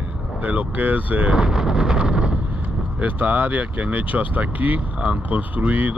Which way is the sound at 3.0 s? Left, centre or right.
Right.